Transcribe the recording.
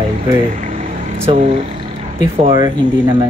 Driver. So, before, hindi naman